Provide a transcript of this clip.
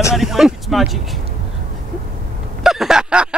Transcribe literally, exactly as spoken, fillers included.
Let it work its magic.